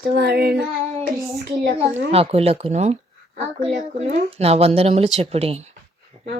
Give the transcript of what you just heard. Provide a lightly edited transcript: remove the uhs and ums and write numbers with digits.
వారైన ప్రిస్కిల్లకును అకులకును అకులకును నా వందనములు చెప్పుడి. నా.